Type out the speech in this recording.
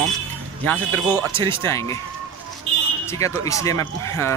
यहाँ से तेरे को अच्छे रिश्ते आएंगे, ठीक है। तो इसलिए मैं।